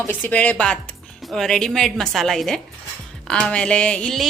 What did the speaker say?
Bisibele Baat readymade masala ಇದೆ. ಆಮೇಲೆ ಇಲ್ಲಿ.